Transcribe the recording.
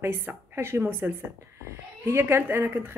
قصة بحال شي مسلسل. هي قالت أنا كنت.